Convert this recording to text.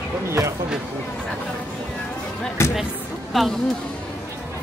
Comme hier, pas beaucoup. Ouais, merci. Pardon.